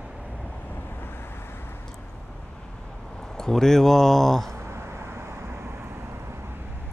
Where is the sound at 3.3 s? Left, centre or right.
Centre.